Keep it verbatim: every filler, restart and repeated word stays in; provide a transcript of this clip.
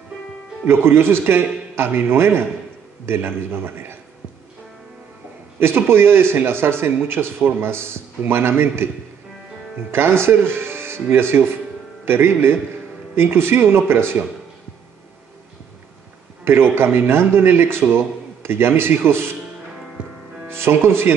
Lo curioso es que a mi nuera de la misma manera. Esto podía desenlazarse en muchas formas humanamente. Un cáncer hubiera sido terrible, inclusive una operación. Pero caminando en el Éxodo, que ya mis hijos son conscientes,